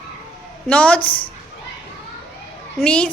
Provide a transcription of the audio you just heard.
Nose, knees.